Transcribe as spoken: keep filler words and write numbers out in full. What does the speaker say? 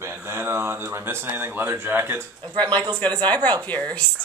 Bandana on. Am I missing anything? Leather jacket. And Bret Michaels got his eyebrow pierced.